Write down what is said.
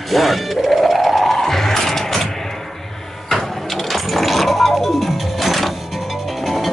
1.